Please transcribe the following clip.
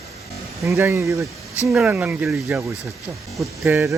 굉장히 친근한 관계를 유지하고 있었죠. 호텔은.